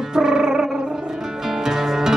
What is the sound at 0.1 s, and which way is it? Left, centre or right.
Music, centre.